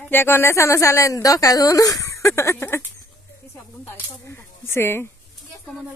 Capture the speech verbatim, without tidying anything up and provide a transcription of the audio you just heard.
Ya con esa nos salen dos cada uno. Sí, se abunda, eso abunda. Sí.